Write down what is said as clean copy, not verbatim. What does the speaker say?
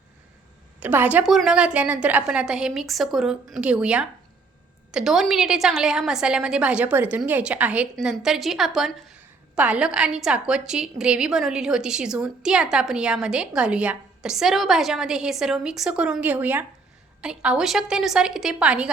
तर भाज्या पूर्ण घातल्यानंतर आपण आता हे मिक्स करून घेऊया. तर 2 मिनिटे चांगल्या ह्या मसाल्यामध्ये भाज्या परतून घ्यायच्या आहेत. नंतर जी आपण पालक आणि चाकवतची ग्रेव्ही बनवलेली होती शिजवून, ती आता आपण यामध्ये घालूया. तर सर्व भाज्यामध्ये हे सर्व मिक्स करून घेऊया आणि आवश्यकतेनुसार इथे पाणी.